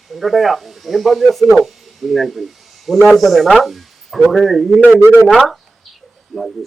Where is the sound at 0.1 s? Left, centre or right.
Centre.